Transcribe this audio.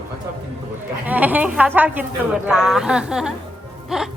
เขาชอบกินตูดไก่ เอ้ยเขาชอบกินตูดลา